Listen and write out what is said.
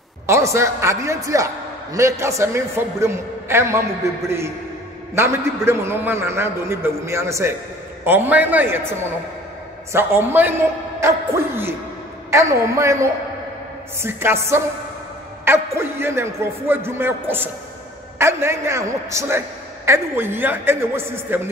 Ɔn sɛ adeɛ nti a meka sɛ memfa berɛ mu ɛma mo bebree na mede berɛ mu no ma Nana Addo ne Bawumia no sɛ ɔman no a yɛte mu no, sɛ ɔman no ɛkɔ yie, ɛna ɔman no sikasɛm ɛkɔ yie na nkurɔfoɔ adwuma ɛkɔ so, ɛna ɛnyɛ ahokyerɛ ɛne ohia ɛna ɛwɔ system no.